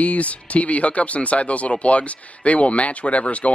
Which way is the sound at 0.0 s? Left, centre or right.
Left.